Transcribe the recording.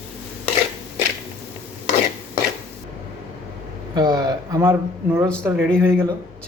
আমার নুডলসটা রেডি হয়ে গেল।